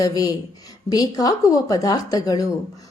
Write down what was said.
ಬೇಕಾಗುವ ಪದಾರ್ಥಗಳು.